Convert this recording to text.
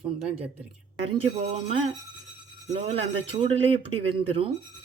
Spoon தான் சேர்த்துருக்கேன். கரிஞ்சு போகாமல் லோவில் அந்த சூடுலேயே இப்படி வெந்துடும்.